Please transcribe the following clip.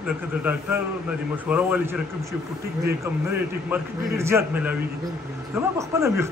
لکه د ډاکټر نه دې مشوره والي چې کوم شی په ټیک دی، کوم نه دی ټیک، مارکیټ کې ډېر زیات ملاویږي. زما په خپله.